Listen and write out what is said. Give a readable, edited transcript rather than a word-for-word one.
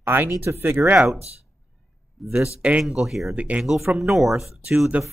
I need to figure out this angle here, the angle from north to the